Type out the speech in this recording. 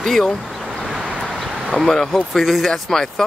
Deal. I'm gonna hopefully that's my thumb.